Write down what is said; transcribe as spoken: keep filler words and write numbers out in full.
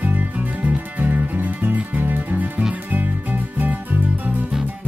(no speech)